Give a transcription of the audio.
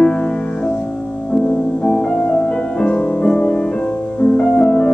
(no speech)